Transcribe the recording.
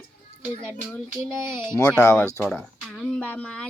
तुझा ढोलकी लय मोठा आवाज थोडा. आंबा.